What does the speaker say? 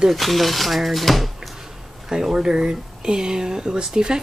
The Kindle Fire that I ordered, and it was defective.